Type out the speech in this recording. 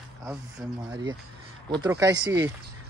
Ave Maria. Vou trocar esse.